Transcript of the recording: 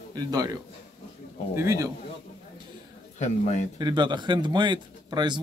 Эльдарио. Ты видел? Handmade. Ребята, handmade, производство.